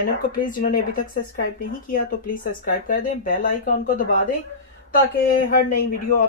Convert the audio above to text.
Channel को please जिन्होंने अभी तक सब्सक्राइब नहीं किया तो प्लीज़ सब्सक्राइब कर दें, बेल आइकॉन को दबा दें ताकि हर नई वीडियो।